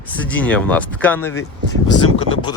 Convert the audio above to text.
Сидіння в нас тканеві, взимку не буде.